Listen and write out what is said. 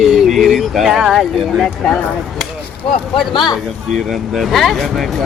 விரித்தாய் எனக்காக. போதுமா? உலகம் பிறந்தது எனக்காக.